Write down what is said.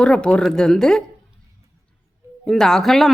கூரை போடுறது வந்து இந்த அகலம்.